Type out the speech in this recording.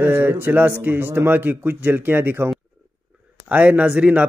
चिलास के इज्तिमा की कुछ झलकियाँ दिखाऊँ। आए नाज़रीन, आप।